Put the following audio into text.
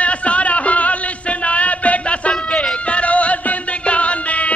सारा हाल सुनाया, बेटा सदके करो जिंदगानी।